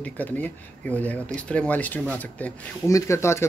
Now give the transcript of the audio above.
दिक्कत नहीं है, ये हो जाएगा। तो इस तरह मोबाइल स्टैंड बना सकते हैं। उम्मीद करता हूँ आज का।